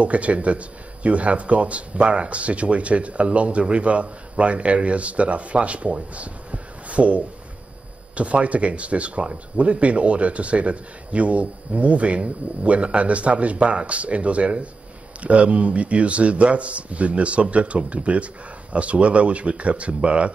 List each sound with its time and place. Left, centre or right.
0.0 s speech: right